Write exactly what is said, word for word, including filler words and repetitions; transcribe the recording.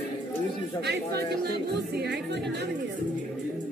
I fucking love Uzi. I fucking love him.